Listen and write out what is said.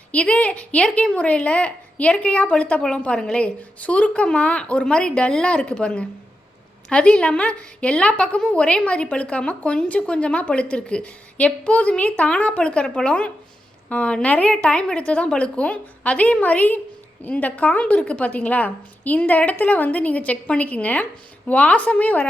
இதே இயற்கை முறையில் இயற்கையாக பழுத்த பழம் பாருங்களேன், சுருக்கமாக ஒரு மாதிரி டல்லாக இருக்குது பாருங்கள். அது இல்லாமல் எல்லா பக்கமும் ஒரே மாதிரி பழுக்காமல் கொஞ்சம் கொஞ்சமாக பழுத்திருக்கு. எப்போதுமே தானாக பழுக்கிற பழம் நிறைய டைம் எடுத்து தான் பழுக்கும். அதே மாதிரி இந்த காம்பு இருக்குது பார்த்தீங்களா, இந்த இடத்துல வந்து நீங்கள் செக் பண்ணிக்கோங்க, வாசமே வர.